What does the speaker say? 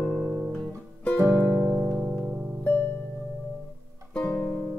(no speech)